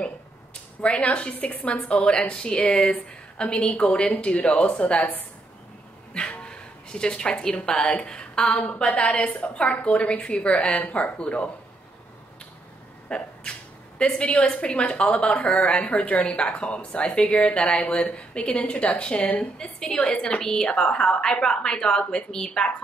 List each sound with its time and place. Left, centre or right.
0.8 s a woman's voice: left
6.1 s a woman's voice: left
13.1 s a sound: left
14.6 s a woman's voice: left
19.2 s a woman's voice: left
19.6 s a woman's voice: left